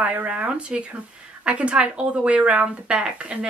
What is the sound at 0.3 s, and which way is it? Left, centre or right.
Speech, right.